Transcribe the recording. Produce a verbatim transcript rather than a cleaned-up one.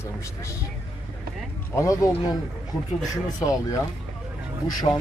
Başlamıştır. Anadolu'nun kurtuluşunu sağlayan bu şanlı